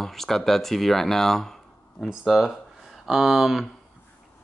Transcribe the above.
Just got that TV right now and stuff.